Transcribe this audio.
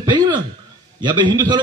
Ripengrang, iaba Hindu.